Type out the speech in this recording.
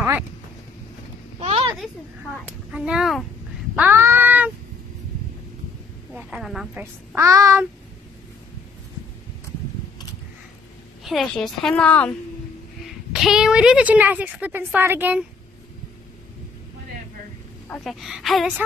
Aunt. Oh, this is hot. I know. Mom! I gotta find my mom first. Mom! There she is. Hey, Mom. Can we do the gymnastics slip and slide again? Whatever. Okay. Hey, let's.